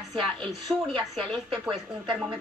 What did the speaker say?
Hacia el sur y hacia el este, pues un termómetro.